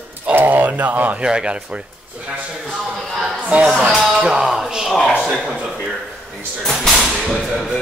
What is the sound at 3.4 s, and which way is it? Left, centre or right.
Speech, right.